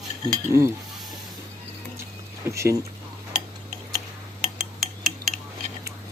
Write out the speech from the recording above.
ลูกชิ้น